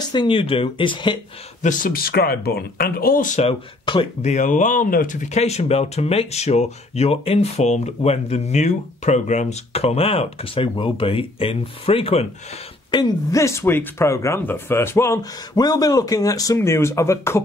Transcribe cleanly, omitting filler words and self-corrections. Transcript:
Thing you do is hit the subscribe button and also click the alarm notification bell to make sure you're informed when the new programs come out, because they will be infrequent. In this week's programme, the first one, we'll be looking at some news of a couple.